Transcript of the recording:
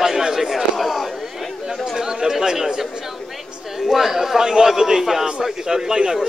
They're playing over. They're playing over.